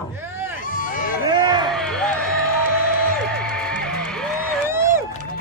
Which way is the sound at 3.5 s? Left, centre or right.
Centre.